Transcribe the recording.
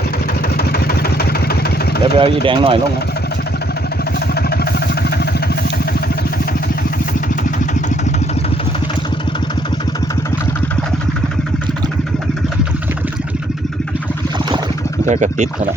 เดี๋ยวไปเอาอีแดงน้อยลงนะ แค่ก็ติดเท่านั้น